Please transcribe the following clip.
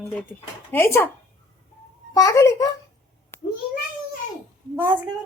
देते. हे चा पागल आहे का? मी नाही आहे. भाजल्यावर.